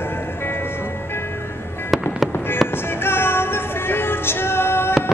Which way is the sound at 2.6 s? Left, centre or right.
Left.